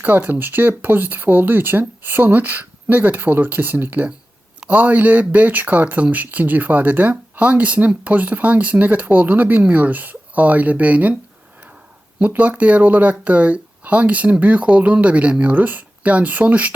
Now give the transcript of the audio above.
Çıkartılmış. C pozitif olduğu için sonuç negatif olur kesinlikle. A ile B çıkartılmış ikinci ifadede. Hangisinin pozitif, hangisinin negatif olduğunu bilmiyoruz A ile B'nin. Mutlak değer olarak da hangisinin büyük olduğunu da bilemiyoruz. Yani sonuçta